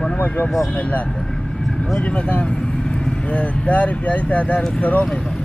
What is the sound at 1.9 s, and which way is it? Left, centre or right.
Speech, left.